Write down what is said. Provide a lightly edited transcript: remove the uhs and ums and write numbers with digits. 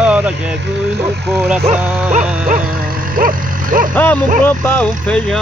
Chora Jesus no coração. Vamos plantar um feijão.